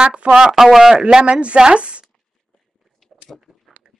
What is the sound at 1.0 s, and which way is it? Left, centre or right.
Speech, right.